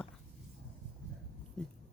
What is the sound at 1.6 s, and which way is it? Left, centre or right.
Speech, centre.